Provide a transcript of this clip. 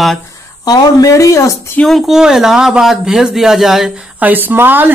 और मेरी अस्थियों को इलाहाबाद भेज दिया जाए। A small.